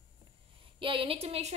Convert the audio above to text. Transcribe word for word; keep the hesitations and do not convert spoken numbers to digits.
Yeah, you need to make sure.